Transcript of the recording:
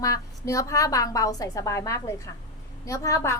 มากๆเนื้อผ้าบางเบาใส่สบายมากเลยค่ะ เนื้อผ้าบาง